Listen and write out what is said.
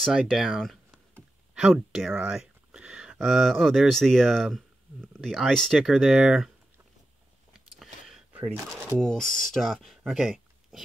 Side down. How dare I? Oh, there's the eye sticker there. Pretty cool stuff. Okay.